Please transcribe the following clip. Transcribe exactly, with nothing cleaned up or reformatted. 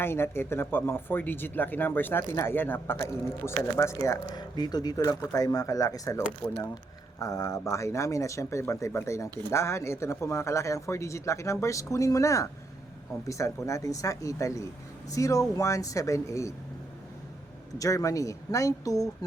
At ito na po ang mga four-digit lucky numbers natin na ayan, napakainit po sa labas. Kaya dito-dito lang po tayo mga kalaki sa loob po ng uh, bahay namin. At syempre bantay-bantay ng tindahan. Ito na po mga kalaki ang four-digit lucky numbers. Kunin mo na. Umpisan po natin sa Italy, zero one seven eight. Germany, nine two.